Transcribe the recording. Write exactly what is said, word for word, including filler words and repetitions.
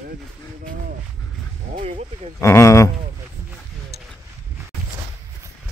네, 좋습니다. 어, 요것도 괜찮아. 어.